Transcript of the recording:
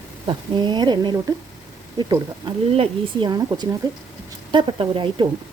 നേരെ എണ്ണയിലോട്ട് ഇട്ട് കൊടുക്കുക. നല്ല ഈസിയാണ്, കൊച്ചുങ്ങൾക്ക് ഇഷ്ടപ്പെട്ട ഒരു ഐറ്റമാണ്.